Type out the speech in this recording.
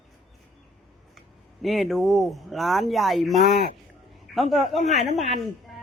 นี่ดูร้านใหญ่มาก ต้องหาน้ำมัน